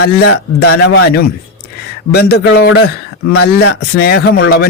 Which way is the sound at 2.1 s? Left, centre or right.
Left.